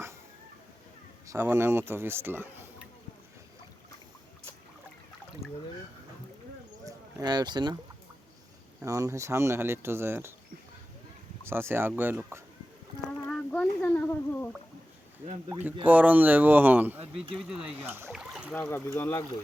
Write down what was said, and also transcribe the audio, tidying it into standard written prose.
সাবানের মতো পিছলা। হ্যাঁ, উঠছি না এখন, সামনে খালি একটু যায় চাষি আগুয়ে লোক। কি করন যাইব হন? বিজন লাগবে।